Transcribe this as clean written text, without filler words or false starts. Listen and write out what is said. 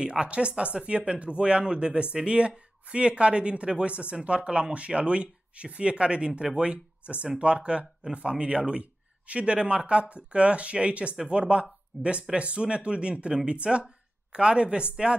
Acesta să fie pentru voi anul de veselie, fiecare dintre voi să se întoarcă la moșia lui și fiecare dintre voi să se întoarcă în familia lui. Și de remarcat că și aici este vorba despre sunetul din trâmbiță, care vestea.